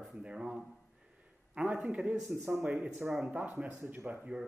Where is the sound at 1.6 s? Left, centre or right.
Right.